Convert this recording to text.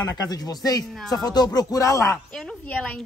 Na casa de vocês? Não. Só faltou eu procurar lá. Eu não vi ela ainda.